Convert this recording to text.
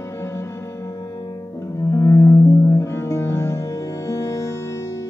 (no speech)